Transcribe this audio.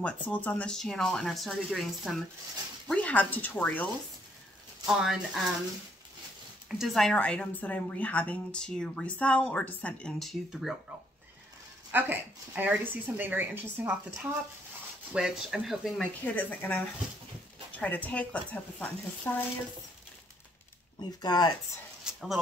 What Sold's on this channel, and I've started doing some rehab tutorials on designer items that I'm rehabbing to resell or to send into the RealReal. Okay, I already see something very interesting off the top, which I'm hoping my kid isn't gonna try to take. Let's hope it's not in his size. We've got a little